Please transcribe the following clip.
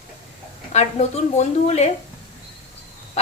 আর নতুন বন্ধু হলে।